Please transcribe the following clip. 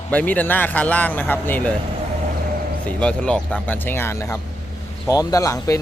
ใบมีดด้านหน้าคานล่างนะครับนี่เลย สีรอยถลอกตามการใช้งานนะครับ พร้อมด้านหลังเป็น